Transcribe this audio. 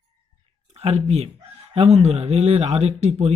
RPF. হ্যাঁ বন্ধুরা, রেলের আরেকটি।